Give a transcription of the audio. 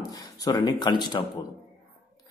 So ரெண்டையும் கழிச்சிட்டா போதும்.